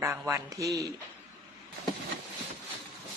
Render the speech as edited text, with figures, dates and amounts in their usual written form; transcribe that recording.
รางวัลที่